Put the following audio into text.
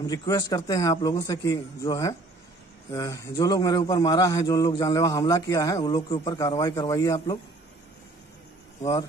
हम रिक्वेस्ट करते हैं आप लोगों से कि जो है जो लोग मेरे ऊपर मारा है, जो लोग जानलेवा हमला किया है, उन लोग के ऊपर कार्रवाई करवाइए आप लोग। और।